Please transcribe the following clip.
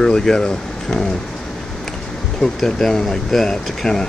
Really gotta kind of poke that down like that to kind of.